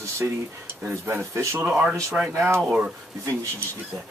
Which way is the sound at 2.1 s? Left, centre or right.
Right.